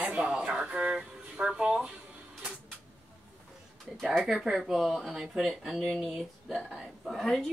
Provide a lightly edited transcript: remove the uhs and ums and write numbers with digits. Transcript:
Eyeball. Darker purple. The darker purple, and I put it underneath the eyeball. How did you